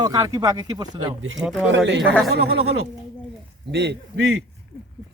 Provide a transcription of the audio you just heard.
কার কি বাগে কি পড়ছে দাও। তোমার বাকি। খোলো খোলো খোলো। B. B.